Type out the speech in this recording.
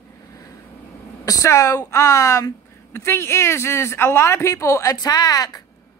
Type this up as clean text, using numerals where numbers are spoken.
So, the thing is a lot of people attack